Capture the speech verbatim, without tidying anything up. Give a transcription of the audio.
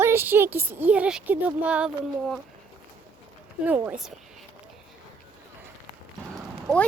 Може, ще якісь іграшки додамо. Ну ось. Ось.